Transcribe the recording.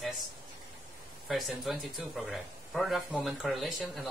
SPSS version 22 program. Product moment correlation.